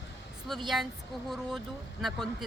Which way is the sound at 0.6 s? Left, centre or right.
Centre.